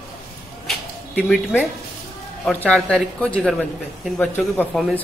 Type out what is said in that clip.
टिमिट में और 4 तारीख को जिगरबंद पे इन बच्चों की परफॉर्मेंस।